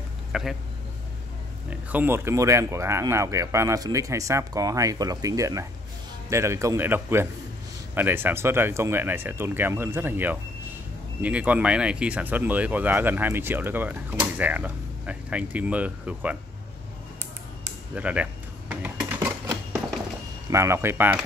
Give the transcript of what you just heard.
Cắt hết. Đấy, không một cái model của hãng nào kể Panasonic hay Sharp có hai quạt lọc tĩnh điện này. Đây là cái công nghệ độc quyền. Và để sản xuất ra cái công nghệ này sẽ tốn kém hơn rất là nhiều. Những cái con máy này khi sản xuất mới có giá gần 20 triệu đấy các bạn, không phải rẻ đâu. Đây, thanh trimmer khử khuẩn rất là đẹp. Màng lọc HEPA.